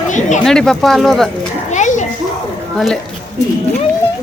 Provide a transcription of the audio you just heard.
ನಡಿ ಪಪ್ಪ, ಅಲ್ಲೋದ. ಅಲ್ಲೇ.